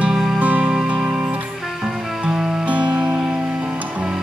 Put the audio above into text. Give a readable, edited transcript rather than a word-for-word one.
(no speech)